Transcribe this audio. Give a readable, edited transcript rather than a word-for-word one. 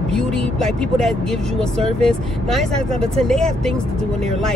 Beauty, like people that gives you a service, 9 times out of 10, they have things to do in their life.